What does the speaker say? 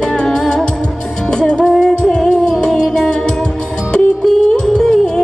जवळ घेना प्रीतीत.